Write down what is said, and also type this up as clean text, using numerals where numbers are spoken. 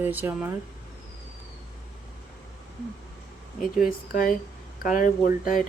হয়েছে আমার। এই যে স্কাই কালারের বোলটা, এটা।